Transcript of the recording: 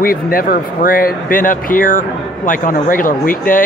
We've never been up here like on a regular weekday.